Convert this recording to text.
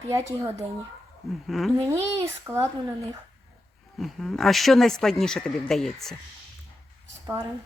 5-й годині. Мені складно на них. Угу. А що найскладніше тобі вдається? Спаринг.